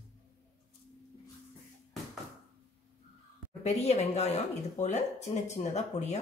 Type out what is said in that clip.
பெரிய வெங்காயம் இது போல் சின்ன சின்னதாக பொடியாக.